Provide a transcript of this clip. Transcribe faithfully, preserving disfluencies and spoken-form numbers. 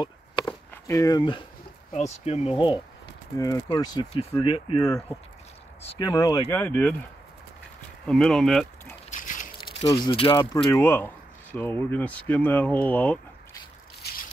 And I'll skim the hole. And of course, if you forget your skimmer like I did, a minnow net does the job pretty well. So we're gonna skim that hole out.